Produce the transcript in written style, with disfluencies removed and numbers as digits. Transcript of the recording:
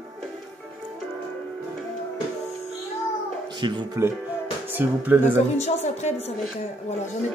S'il vous plaît. S'il vous plaît, les amis. Encore une chance après, mais ça va être... Voilà, j'en ai.